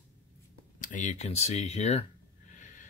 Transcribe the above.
You can see here.